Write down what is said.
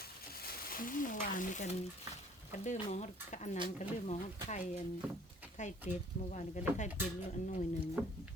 เมื่อวานนี้กัน ก็ลืมเอาฮอดอันนั้น ก็ลืมเอาฮอดไข่ อันไข่เป็ด เมื่อวานนี้ก็ได้ไข่เป็ดอันหน่วยหนึ่ง